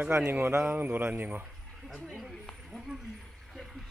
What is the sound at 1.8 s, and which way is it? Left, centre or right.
Speech, centre.